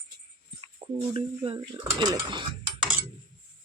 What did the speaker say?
ಕೂಡಿ ಇಲ್ಲ.